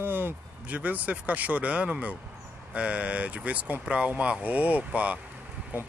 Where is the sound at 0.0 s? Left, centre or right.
Right.